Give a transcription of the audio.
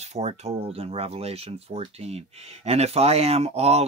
Foretold in Revelation 14. And if I am all